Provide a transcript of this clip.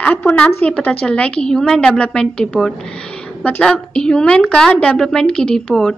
आपको नाम से ही पता चल रहा है कि human development report मतलब ह्यूमन का डेवलपमेंट की रिपोर्ट।